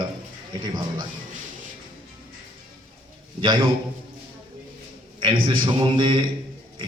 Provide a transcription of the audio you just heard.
এটাই ভালো লাগে। যাই হোক, এনএসএস সম্বন্ধে।